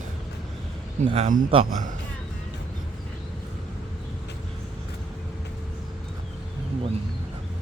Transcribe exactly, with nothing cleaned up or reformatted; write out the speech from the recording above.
น้ำต่อ ข้างบน